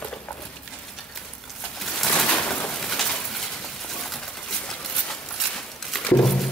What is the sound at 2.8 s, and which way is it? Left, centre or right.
Pigeon, centre.